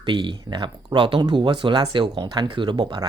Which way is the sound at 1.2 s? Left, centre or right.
Right.